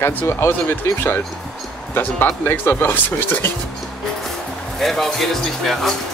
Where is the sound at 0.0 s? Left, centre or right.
Left.